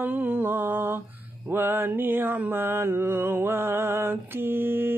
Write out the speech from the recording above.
Wa ni'mal wakil.